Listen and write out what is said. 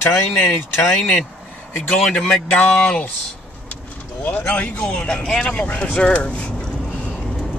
Tiny, he's tiny. He going to McDonald's. The what? No, he going The to animal preserve.